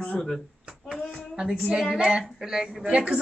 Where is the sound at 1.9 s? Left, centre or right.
Centre.